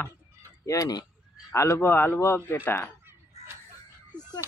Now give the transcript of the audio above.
यो नि, आलु बो, आलु बो बेटा।